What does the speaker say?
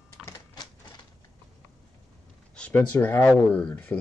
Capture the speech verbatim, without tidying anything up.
Spencer Howard for the